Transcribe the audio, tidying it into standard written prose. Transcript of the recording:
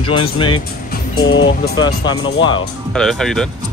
Joins me for the first time in a while. Hello, how are you doing?